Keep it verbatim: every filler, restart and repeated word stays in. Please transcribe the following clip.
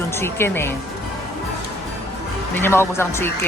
Yung chicken eh. Hindi niya maubos ang chicken.